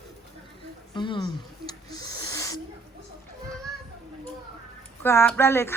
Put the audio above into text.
ครับได้เลยค่ะ